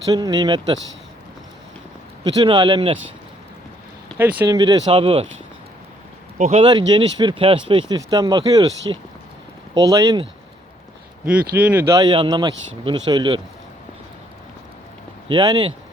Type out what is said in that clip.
Bütün nimetler, bütün alemler, hepsinin bir hesabı var. O kadar geniş bir perspektiften bakıyoruz ki olayın büyüklüğünü daha iyi anlamak için bunu söylüyorum. Yani.